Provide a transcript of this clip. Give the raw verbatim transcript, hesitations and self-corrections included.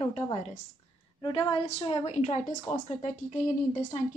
Rota virus. Rota virus जो है वो इंट्राइटिस कॉज करता है, ठीक है, यानी इंटेस्टाइन की।